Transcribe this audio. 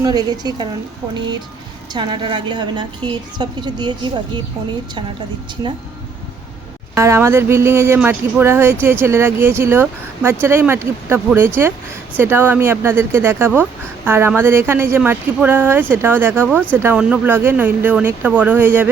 রেখেছি, কারণ পনির ছানাটা রাখলে হবে না। ক্ষীর সব কিছু দিয়েছি, বাকি পনির ছানাটা দিচ্ছি না। আর আমাদের বিল্ডিংয়ে যে মাটকি পোড়া হয়েছে, ছেলেরা গিয়েছিল, বাচ্চারাই মাটকিটা পড়েছে, সেটাও আমি আপনাদেরকে দেখাবো। আর আমাদের এখানে যে মাটকি পোড়া হয় সেটাও দেখাবো, সেটা অন্য ব্লগে, নইলে অনেকটা বড় হয়ে যাবে।